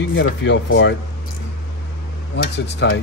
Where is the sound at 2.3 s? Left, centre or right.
Left.